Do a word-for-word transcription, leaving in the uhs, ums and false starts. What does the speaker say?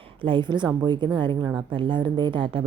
ലൈഫിൽ സംഭവിക്കുന്ന കാര്യങ്ങളാണ്. അപ്പോൾ എല്ലാവരും ദേ ടാറ്റ.